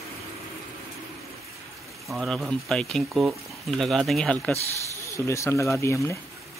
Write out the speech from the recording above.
और अब हम पैकिंग को लगा देंगे, हल्का सोल्यूशन लगा दिए हमने।